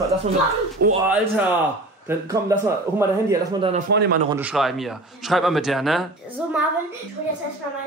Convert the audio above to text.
Lass mal mit. Oh, Alter. Dann komm, lass mal, hol mal dein Handy, lass mal deiner Freundin mal eine Runde schreiben hier. Schreib mal mit der, ne? So, Marvin, ich hol jetzt erstmal meine.